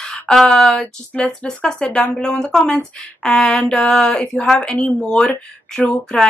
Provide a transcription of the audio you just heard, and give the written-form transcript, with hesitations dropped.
Just let's discuss it down below in the comments. And if you have any more true crime